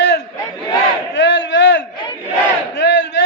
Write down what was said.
வேல் வேல் வேல்.